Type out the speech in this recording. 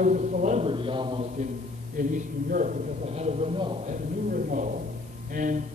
Was a celebrity almost in Eastern Europe because I had a Renault. I had a new Renault, and